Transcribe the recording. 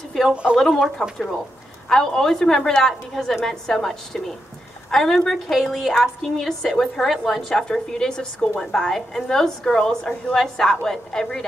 To feel a little more comfortable. I will always remember that because it meant so much to me. I remember Kaylee asking me to sit with her at lunch after a few days of school went by, and those girls are who I sat with every day.